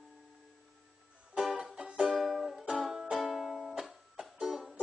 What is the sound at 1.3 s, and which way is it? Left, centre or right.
Music, right.